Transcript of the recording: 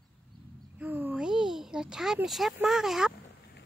โอ้ยรสชาติมันแซ่บมากเลยครับ